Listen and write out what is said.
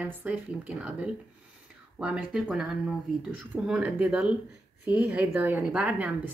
صيف يمكن قبل، وعملت لكم عنه فيديو. شوفوا هون قد إيه ضل فيه هيدا، يعني بعدني عم.